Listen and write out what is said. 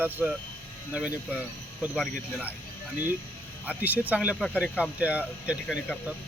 आज नव्याने पदभार घेतलेला आहे आणि अतिशय चांगल्या प्रकारे काम त्या त्या ठिकाणी करतात.